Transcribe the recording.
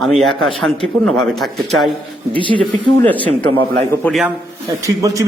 আমি একা শান্তিপূর্ণভাবে থাকতে চাই। This is a peculiar symptom of Lycopodium. ঠিক বলছি?